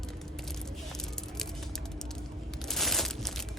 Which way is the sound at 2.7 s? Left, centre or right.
Centre.